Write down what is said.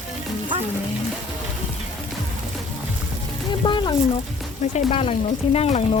นี่บ้านรังนก ไม่ใช่บ้านรังนกที่นั่งรังนก